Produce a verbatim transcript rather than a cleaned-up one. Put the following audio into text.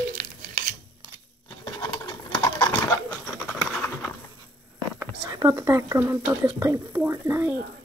Sorry about the background, my brother's playing Fortnite.